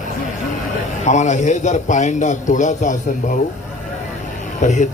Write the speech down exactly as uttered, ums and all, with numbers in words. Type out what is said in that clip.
आम्हाला हे जर पायंडा तोडायचा असेल भाऊ, तर हे.